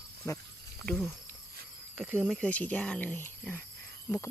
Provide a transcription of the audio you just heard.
แบบดู ก็คือไม่เคยฉีดยาเลยนะ